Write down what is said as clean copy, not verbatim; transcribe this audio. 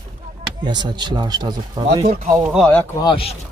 148 ҳазор пробег. Мотор қавурға 1.8.